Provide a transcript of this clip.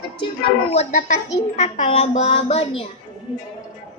Kecil kan buat dapat tata laba-labanya.